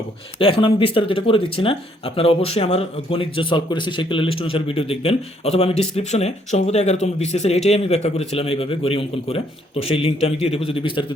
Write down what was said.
তো এখন আমি বিস্তারিত এটা করে দিচ্ছি না, আপনারা অবশ্যই আমার গণিত যে সলভ করেছি সেই প্লে লিস্ট অনুসারে ভিডিও দেখবেন, অথবা আমি ডিসক্রিপশনে সম্ভবত 11তম বিসিএস এর এটাই আমি ব্যাখ্যা করেছিলাম এইভাবে গড়ি অঙ্কন করে, তো সেই লিঙ্কটা আমি দিয়ে দেবো যদি বিস্তারিত।